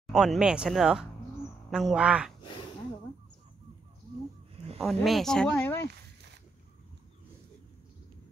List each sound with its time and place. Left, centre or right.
0.1 s speech: centre
2.4 s a sound: centre
4.7 s speech: centre